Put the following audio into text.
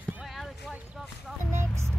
Next.